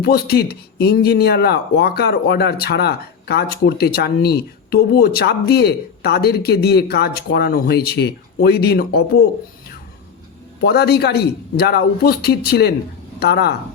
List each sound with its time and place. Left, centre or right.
0.0 s speech: left
10.6 s speech: left